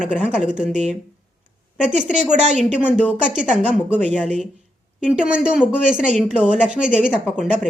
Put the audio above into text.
అనుగ్రహం కలుగుతుంది. ప్రతి స్త్రీ కూడా ఇంటి ముందు ఖచ్చితంగా ముగ్గు వేయాలి. ఇంటి ముందు ముగ్గు వేసిన ఇంట్లో లక్ష్మీదేవి తప్పకుండా.